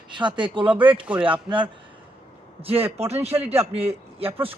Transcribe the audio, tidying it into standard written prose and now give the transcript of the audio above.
সাথে কোলাবরেট করে আপনার যে পটেনশিয়ালিটি আপনি অ্যাপ্রোচ।